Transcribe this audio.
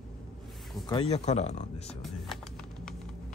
これガイアカラーなんですよね。